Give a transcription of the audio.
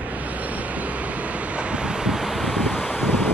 (no speech)